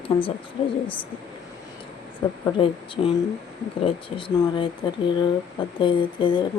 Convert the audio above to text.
And subscribe చేసి support చేయండి, encourage చేసిన వారు అవుతారు. ఈరోజు 15 తేదీ.